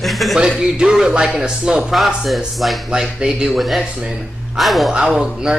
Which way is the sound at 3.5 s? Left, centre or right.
Centre.